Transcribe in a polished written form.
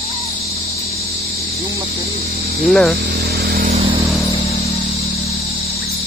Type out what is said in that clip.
Zoom मत करिए। ना।